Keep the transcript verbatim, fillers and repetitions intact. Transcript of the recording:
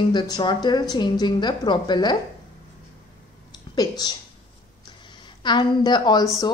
The throttle, changing the propeller pitch. And also.